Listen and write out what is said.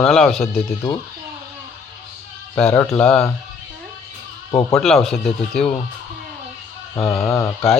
कोणाला औषध देते तू? पॅरटला, पोपटला औषध देते तू? हां, काय?